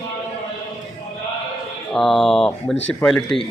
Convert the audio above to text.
Municipality.